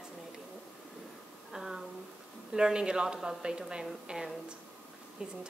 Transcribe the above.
Fascinating. Learning a lot about Beethoven and his